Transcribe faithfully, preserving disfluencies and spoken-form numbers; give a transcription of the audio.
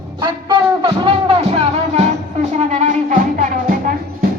अत्यंत बुलंद अशा आवाजात सूचना देणारी जयंता डोंगरेकर.